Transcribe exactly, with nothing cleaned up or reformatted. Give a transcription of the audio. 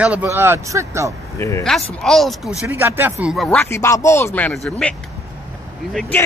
Hell of a uh, trick though. Yeah. That's some old school shit. He got that from Rocky Balboa's manager, Mick. He said, get